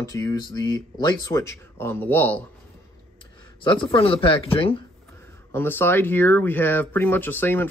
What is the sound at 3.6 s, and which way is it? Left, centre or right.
Speech, centre.